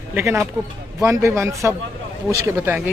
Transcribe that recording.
लेकिन आपको one by one सब पूछ के बताएंगे।